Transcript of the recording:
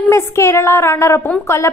Miss Kerala റണ്ണറപ്പും Kollam.